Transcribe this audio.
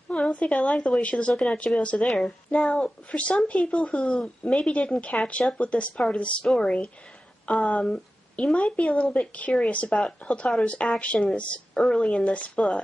I don't think I like the way she was looking at Chibiusa there. Now, for some people who maybe didn't catch up with this part of the story, you might be a little bit curious about Hotaru's actions early in this book.